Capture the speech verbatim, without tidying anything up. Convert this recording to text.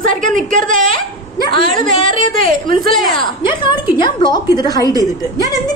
സംസാരിക്കാൻ നിക്കരുതേ, ആള് വേറെയത് മനസ്സിലായാ? ഞാൻ കാണിക്കും, ഞാൻ ബ്ലോക്ക് ചെയ്തിട്ട് ഹൈഡ് ചെയ്തിട്ട് ഞാൻ എന്തിനാ.